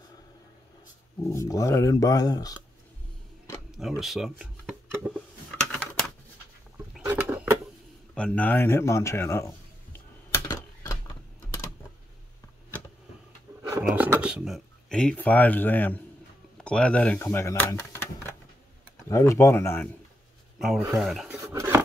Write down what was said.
Ooh, I'm glad I didn't buy this. That would have sucked. A 9 Hitmonchan. Oh. What else did I submit? 8-5 Zam. Glad that didn't come back a 9. I just bought a 9. I would have cried.